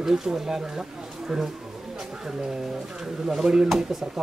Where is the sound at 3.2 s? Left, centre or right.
Centre.